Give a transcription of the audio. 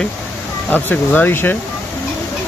आपसे गुजारिश है।